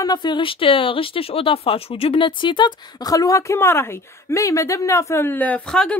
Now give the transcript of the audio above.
في richtig oder falsch وجبنا Zitat نخلوها كيما راهي، mais مادامنا في ال Fragen.